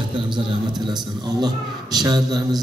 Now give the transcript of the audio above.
Şəhidlərimizə rəhmət eləsin. Allah şəhidlərimizi.